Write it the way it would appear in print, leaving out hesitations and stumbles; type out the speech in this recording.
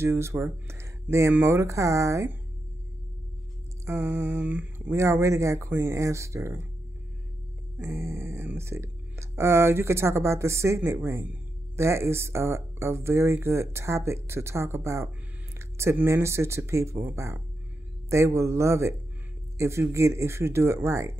Jews were. Then Mordecai. We already got Queen Esther. And let's see. You could talk about the signet ring. That is a very good topic to talk about, to minister to people about. They will love it if you do it right.